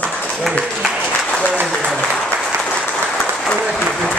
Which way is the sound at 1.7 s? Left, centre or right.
Centre.